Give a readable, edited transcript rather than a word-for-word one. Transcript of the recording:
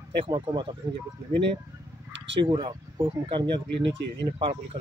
Έχουμε ακόμα τα παιχνίδια που έχουν μείνει. Σίγουρα που έχουμε κάνει μια διπλή νίκη είναι πάρα πολύ.